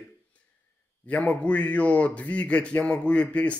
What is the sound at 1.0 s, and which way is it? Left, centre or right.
A man's voice, centre.